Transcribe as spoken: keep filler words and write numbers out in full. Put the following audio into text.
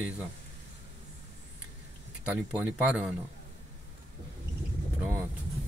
Ó. Aqui tá limpando e parando, ó. Pronto.